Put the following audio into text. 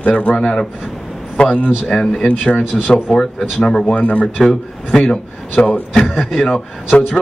that have run out of funds and insurance and so forth. That's number one. Number two, feed them. So, you know, so it's really.